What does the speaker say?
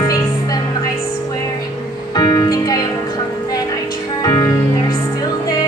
Face them, I swear. Think I overcome, then I turn, they're still there.